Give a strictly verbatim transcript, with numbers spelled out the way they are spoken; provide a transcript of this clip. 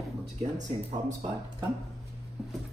Once again, same problem spot. Come.